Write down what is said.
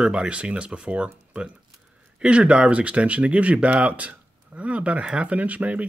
Everybody's seen this before, but here's your diver's extension. It gives you about a half an inch maybe.